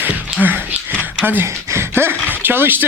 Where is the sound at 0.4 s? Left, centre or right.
Right.